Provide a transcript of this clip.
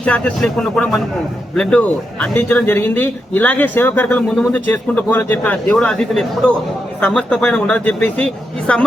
Charges లేకుండా కూడా మనము బ్లడ్ అందించడం జరిగింది. ఇలాగే సేవ కార్యక్రమాలు ముందు ముందు చేసుకుంటూ పోవాలని చెప్పి ఆ దేవుడు ఆశీస్సులు ఎప్పుడూ ఈ సంస్థ పైన ఉండాలని చెప్పేసి ఈ సంస్థ.